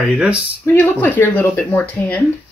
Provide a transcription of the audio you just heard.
Hiatus. Well, you look like you're a little bit more tanned.